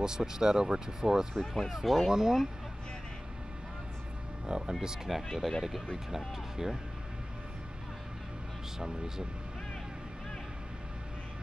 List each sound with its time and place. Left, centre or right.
0.0 s speech: centre
1.3 s speech: centre
1.7 s speech: centre
4.5 s speech: centre
5.4 s speech: centre
6.1 s speech: centre
8.7 s speech: centre